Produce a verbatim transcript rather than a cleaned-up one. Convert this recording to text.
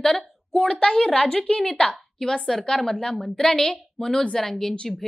तर कोणताही राजकीय नेता किंवा सरकारमधल्या मंत्र्याने मनोज जरांगेंची भेट.